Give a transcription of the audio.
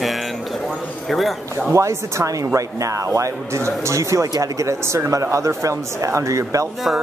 And here we are. Why is the timing right now? Did you feel like you had to get a certain amount of other films under your belt first?